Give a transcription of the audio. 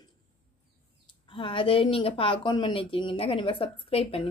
அதை நீங்கள் பார்க்கணும்னு நினைச்சிங்கன்னா கண்டிப்பாக சப்ஸ்கிரைப் பண்ணி.